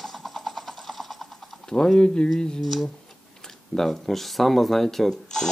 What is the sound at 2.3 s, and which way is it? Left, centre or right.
Speech, centre.